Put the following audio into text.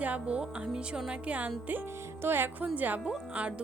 যাব আমি সোনাকে আনতে, তো এখন যাব। আর।